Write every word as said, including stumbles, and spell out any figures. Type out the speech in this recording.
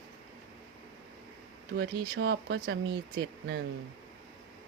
ตัวที่ชอบก็จะมีเจ็ดหนึ่ง